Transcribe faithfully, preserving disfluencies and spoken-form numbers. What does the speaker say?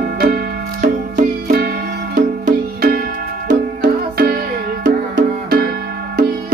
手指。